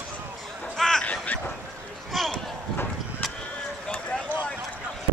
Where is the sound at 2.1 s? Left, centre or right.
Centre.